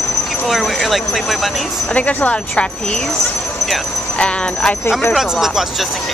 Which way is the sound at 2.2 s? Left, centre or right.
Left.